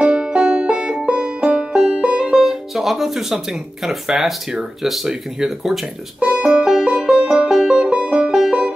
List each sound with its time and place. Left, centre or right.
0.0 s banjo: centre
2.4 s speech: centre
6.1 s music: right